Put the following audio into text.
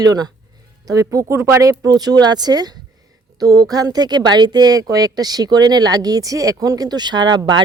না, তবে পুকুর পাড়ে প্রচুর আছে। তো ওখান থেকে বাড়িতে কয়েকটা শিকড় এনে লাগিয়েছি। এখন কিন্তু সারা বাড়ি।